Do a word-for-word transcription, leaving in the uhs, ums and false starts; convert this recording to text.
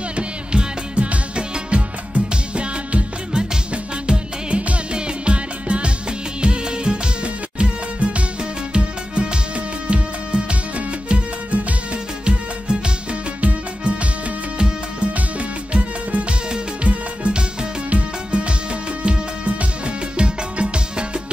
ڳولي مارينداسين. سنڌ جا دشمن اسان ڳولي ڳولي مارينداسين.